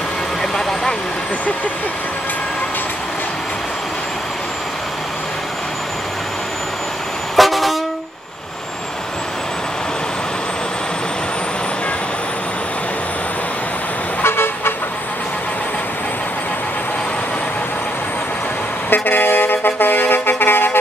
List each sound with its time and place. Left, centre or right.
0.4 s vehicle: centre
7.3 s vehicle: centre
14.2 s toot: left
18.9 s music: left